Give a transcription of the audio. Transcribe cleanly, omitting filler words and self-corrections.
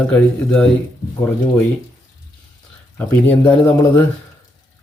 ഇതായി കുറഞ്ഞു പോയി. അപ്പോൾ ഇനി എന്തായാലും നമ്മളത്